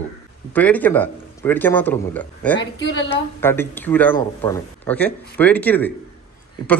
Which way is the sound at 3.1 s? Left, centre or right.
Centre.